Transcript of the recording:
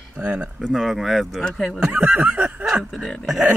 Ain't it? That's not what I'm gonna ask though. Okay, well, truth or dare then.